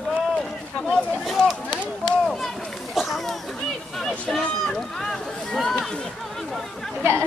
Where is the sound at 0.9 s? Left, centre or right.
Centre.